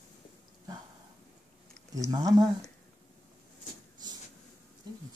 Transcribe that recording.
There's Mama. There you